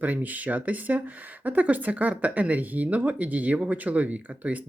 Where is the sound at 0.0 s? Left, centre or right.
Right.